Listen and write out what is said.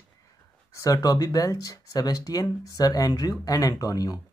Sir Toby Belch, Sebastian, Sir Andrew and Antonio.